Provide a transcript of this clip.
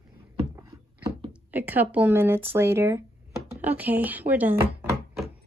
A couple minutes later. Okay, we're done.